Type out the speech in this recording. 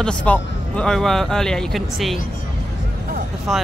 The spot where we were earlier, you couldn't see the fire.